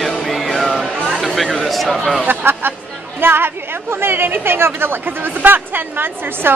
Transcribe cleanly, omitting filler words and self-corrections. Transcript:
Get me to figure this stuff out. Now, have you implemented anything over the, because it was about 10 months or so.